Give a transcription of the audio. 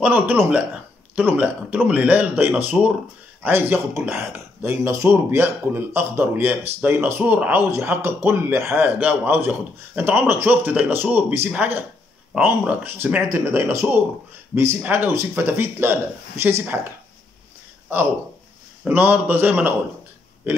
وأنا قلت لهم لا، قلت لهم لا، قلت لهم الهلال ديناصور عايز ياخد كل حاجة، ديناصور بياكل الأخضر واليابس، ديناصور عاوز يحقق كل حاجة وعاوز ياخدها. انت عمرك شفت ديناصور بيسيب حاجة؟ عمرك سمعت ان ديناصور بيسيب حاجة ويسيب فتافيت؟ لا لا، مش هيسيب حاجة. اهو النهارده زي ما أنا قلت.